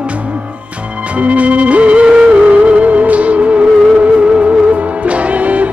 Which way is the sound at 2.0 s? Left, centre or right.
Right.